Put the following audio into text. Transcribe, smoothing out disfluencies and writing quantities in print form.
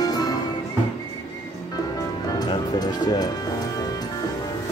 Not finished yet.